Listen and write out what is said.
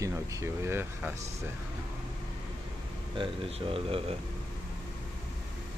پینوکیوی خسته، خیلی جالبه.